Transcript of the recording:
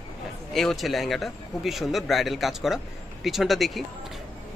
এই হচ্ছে লেহেঙ্গাটা, খুবই সুন্দর ব্রাইডাল কাজ করা। পিছনটা দেখি।